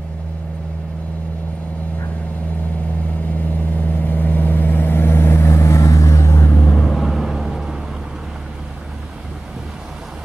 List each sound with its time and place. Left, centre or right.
3.7 s vehicle: left
6.4 s vehicle: left
6.9 s vehicle: centre